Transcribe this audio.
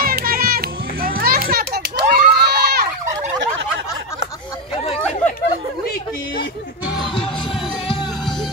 Con gozo, con júbilo. ¿Qué fue? ¿Qué fue? Vicky.